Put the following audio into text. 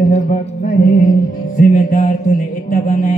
है वक्त नहीं। जिम्मेदार तूने इतना बनाया।